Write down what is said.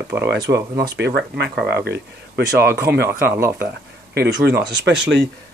By the way, as well. A nice bit of macroalgae, which I got me, I kind of love that. I think it looks really nice, especially